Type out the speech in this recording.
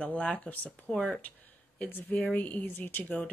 The lack of support, it's very easy to go